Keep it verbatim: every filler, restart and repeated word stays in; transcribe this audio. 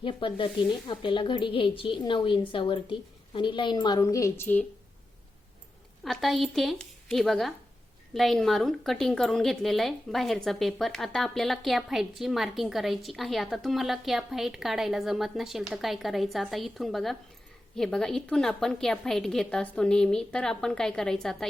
या पद्धतीने आपल्याला घडी घ्यायची नऊ इंचावरती आणि लाईन मारून घ्यायची. आता इथे हे बघा, लाईन मारून कटिंग करून घेतलेला आहे बाहेरचा पेपर. आता आपल्याला कॅप हाईटची मार्किंग करायची आहे. आता तुम्हाला कॅप हाईट काढायला जमत नसेल तर काय करायचं? आता इथून बघा, हे बघा, इथून आपण कॅप हाईट घेत असतो नेहमी. तर आपण काय करायचं आता?